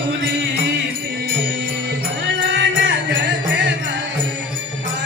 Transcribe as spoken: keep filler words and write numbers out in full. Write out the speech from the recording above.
बोलीती.